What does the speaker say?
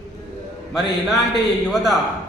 మరి ఇలాంటి యువత.